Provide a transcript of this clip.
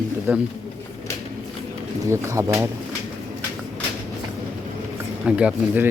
দিলাম, এদিকে খাবার। আগে আপনাদের।